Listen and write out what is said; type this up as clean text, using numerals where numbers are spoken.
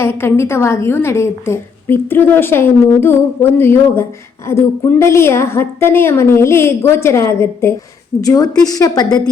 ಖಂಡಿತವಾಗಿಯೂ ನಡೆಯುತ್ತೆ. ಪಿತೃದೋಷ ಎನ್ನುವುದು ಒಂದು ಯೋಗ. ಅದು ಕುಂಡಲಿಯ 10ನೆಯ ಮನೆಯಲ್ಲಿ ಗೋಚರ ಆಗುತ್ತೆ. ಜ್ಯೋತಿಷ್ಯ ಪದ್ಧತಿ.